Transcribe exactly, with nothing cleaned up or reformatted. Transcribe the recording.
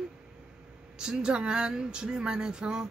진정한 주님 안에서.